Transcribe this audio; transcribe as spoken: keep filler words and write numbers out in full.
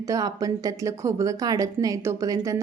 तर आपण त्यातलं खोबरं काढत नाही तोपर्यंत.